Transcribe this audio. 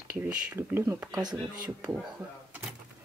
Такие вещи люблю, но показываю все плохо.